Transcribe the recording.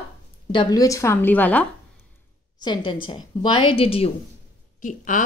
WH family वाला sentence है। Why did you, कि